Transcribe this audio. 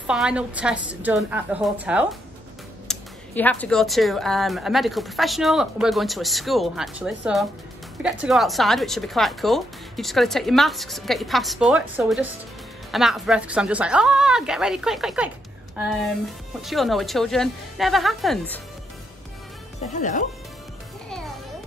Final test done at the hotel. You have to go to a medical professional. We're going to a school actually, so we get to go outside, which should be quite cool. You just got to take your masks, get your passport. So I'm out of breath because I'm just like, oh, get ready, quick, quick, quick. Which you'll know with children, never happens. Say hello. Hello.